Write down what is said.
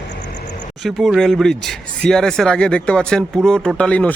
Nashipur rail bridge CRS এর আগে দেখতে পাচ্ছেন পুরো টোটালি।